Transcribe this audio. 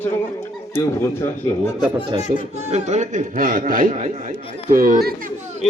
কেউ বলছে আসলে লজ্জা পাচ্ছে হয়তো। তাই নাকি? হ্যাঁ তাই তো।